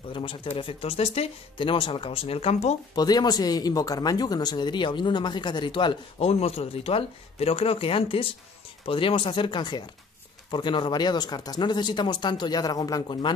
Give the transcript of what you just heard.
Podremos activar efectos de este. Tenemos al caos en el campo. Podríamos invocar Manju, que nos añadiría o bien una mágica de ritual o un monstruo de ritual, pero creo que antes podríamos hacer canjear, porque nos robaría dos cartas. No necesitamos tanto ya dragón blanco en mano.